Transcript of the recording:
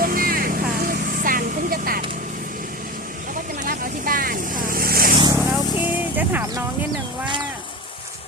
ล่วงหน้า ค่ะ คือสั่งถึงจะตัด แล้วก็จะมารับเอาที่บ้าน ค่ะ แล้วพี่จะถามน้องนิดนึงว่า